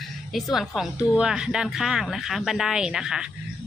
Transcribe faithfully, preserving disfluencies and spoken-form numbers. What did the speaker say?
ในส่วนของตัวด้านข้างนะคะ บันไดนะคะ